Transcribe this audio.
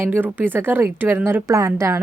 90 റുപ്പീസൊക്കെ rate വരുന്ന ഒരു plant ആണ്.